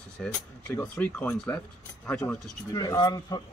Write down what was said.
Here. So you've got 3 coins left. How do you want to distribute those? I'll put